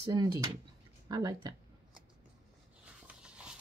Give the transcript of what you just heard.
Indeed. I like that.